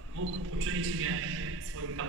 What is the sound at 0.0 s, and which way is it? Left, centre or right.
A man's voice, right.